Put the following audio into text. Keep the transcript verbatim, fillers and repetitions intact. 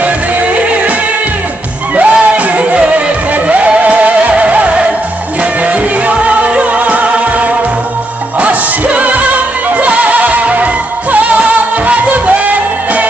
Böyle kader geberiyorum aşkımdan kalmadı bende.